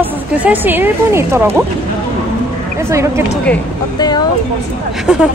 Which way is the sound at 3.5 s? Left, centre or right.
Centre.